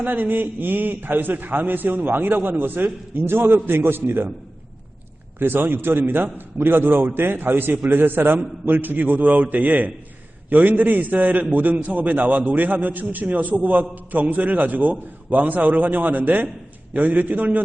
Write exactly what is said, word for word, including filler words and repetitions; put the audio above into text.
하나님이 이 다윗을 다음에 세운 왕이라고 하는 것을 인정하게 된 것입니다. 그래서 육 절입니다. 무리가 돌아올 때 다윗이 블레셋 사람을 죽이고 돌아올 때에 여인들이 이스라엘 모든 성읍에 나와 노래하며 춤추며 소고와 경쇠를 가지고 왕 사울을 환영하는데 여인들이 뛰놀며.